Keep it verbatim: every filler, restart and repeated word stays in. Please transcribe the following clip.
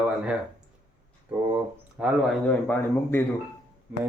જવાનું હે. તો હાલો, અહીં જો પાણી મૂકી દીધું. ને.